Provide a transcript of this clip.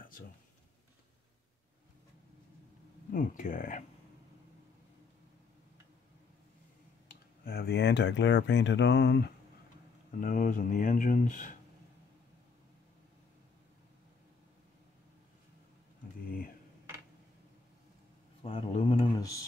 So, okay. I have the antiglare painted on, the nose and the engines. The flat aluminum is